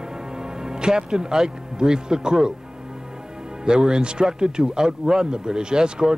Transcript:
Captain Ike briefed the crew. They were instructed to outrun the British escort.